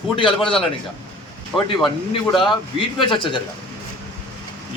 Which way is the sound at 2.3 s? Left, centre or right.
Centre.